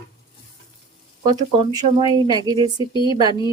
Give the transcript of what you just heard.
কত কম সময়ে এই ম্যাগি রেসিপি বানিয়ে।